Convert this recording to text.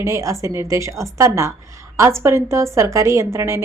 असे निर्देश असताना आजपर्यंत सरकारी यंत्रणेने.